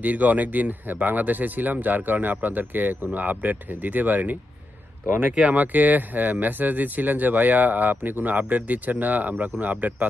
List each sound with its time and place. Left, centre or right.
0.0 s speech: right